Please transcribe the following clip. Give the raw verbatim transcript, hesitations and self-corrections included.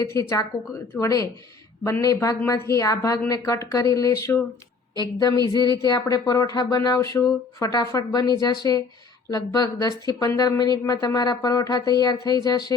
તેથી ચાકુ વડે બંને ભાગમાંથી આ ભાગને કટ કરી લેશું. એકદમ ઇઝી રીતે આપણે પરોઠા બનાવશું, ફટાફટ બની જશે. લગભગ દસથી પંદર મિનિટમાં તમારા પરોઠા તૈયાર થઈ જશે.